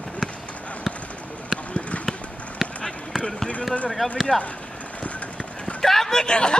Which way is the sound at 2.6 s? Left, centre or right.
Centre.